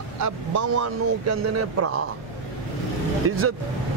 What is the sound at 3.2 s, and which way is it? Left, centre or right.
Speech, centre.